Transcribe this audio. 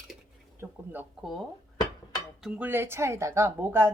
조금 넣고 둥글레 차에다가 모과.